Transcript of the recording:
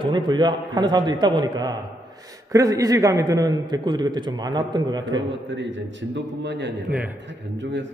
돈을 벌려 하는 사람들이 있다 보니까 그래서 이질감이 드는 백구들이 그때 좀 많았던 것 같아요. 그런 것들이 이제 진도뿐만이 아니라 네. 타 견종에서.